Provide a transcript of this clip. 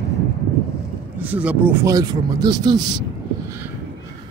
This is a profile from a distance.